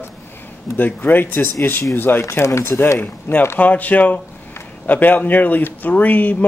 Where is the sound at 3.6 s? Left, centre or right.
Left.